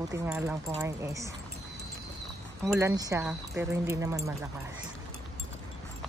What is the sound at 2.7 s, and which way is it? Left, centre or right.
Speech, centre.